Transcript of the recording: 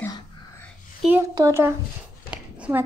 И тоже.